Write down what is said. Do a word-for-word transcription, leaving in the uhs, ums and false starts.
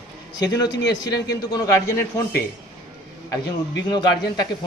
সেদিনও তিনি এসেছিলেন কিন্তু কোনো গার্জেনের ফোন পেয়ে, একজন উদ্বিগ্ন গার্জেন তাকে ফোন।